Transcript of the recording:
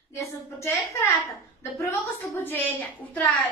Gdje su od početka rata do prvog oslobođenja u trajanju.